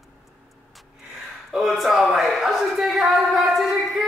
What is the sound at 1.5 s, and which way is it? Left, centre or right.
Speech, centre.